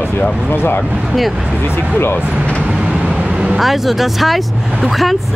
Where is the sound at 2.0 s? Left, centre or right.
Left.